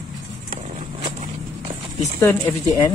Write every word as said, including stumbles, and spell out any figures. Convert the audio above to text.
Piston F J N.